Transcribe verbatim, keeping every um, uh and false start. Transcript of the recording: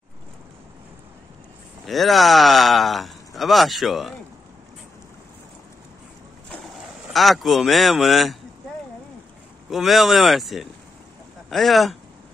Era! Abaixo! Ah, comemos, né? Comemos, né, Marcelo? Aí, ó.